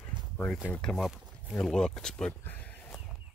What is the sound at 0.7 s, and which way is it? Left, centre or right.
Speech, centre.